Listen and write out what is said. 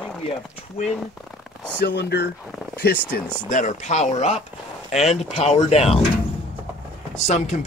We have twin cylinder pistons that are power up and power down. Some